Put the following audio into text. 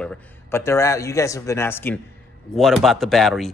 But you guys have been asking, what about the battery?